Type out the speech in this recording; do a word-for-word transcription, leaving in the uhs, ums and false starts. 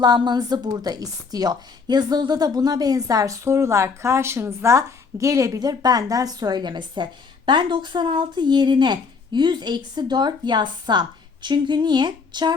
Kullanmanızı burada istiyor. Yazılıda da buna benzer sorular karşınıza gelebilir benden söylemesi. Ben doksan altı yerine yüz eksi dört yazsam. Çünkü niye? Çarp